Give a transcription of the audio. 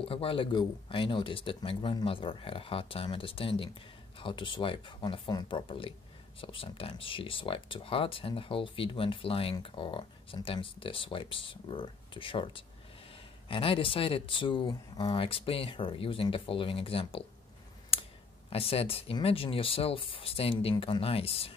A while ago, I noticed that my grandmother had a hard time understanding how to swipe on a phone properly. So sometimes she swiped too hard and the whole feed went flying, or sometimes the swipes were too short. And I decided to explain her using the following example. I said, imagine yourself standing on ice.